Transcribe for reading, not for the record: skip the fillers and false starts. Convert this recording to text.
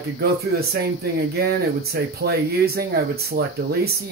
I could go through the same thing again. It would say play using. I would select Aleesi.